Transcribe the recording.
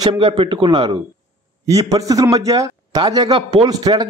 లక్ష్యంగా పెట్టుకున్నారు. ఈ పరిస్థితుల మధ్య తాజాగా పోల్ స్ట్రాటజీ.